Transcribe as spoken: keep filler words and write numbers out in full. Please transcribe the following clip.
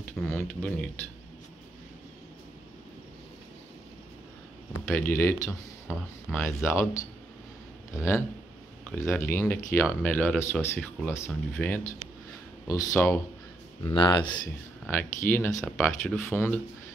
Muito, muito bonito. O pé direito, ó, mais alto, tá vendo? Coisa linda que, ó, melhora a sua circulação de vento. O sol nasce aqui nessa parte do fundo.